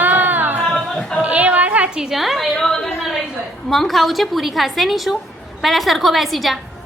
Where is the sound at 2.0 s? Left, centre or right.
Centre.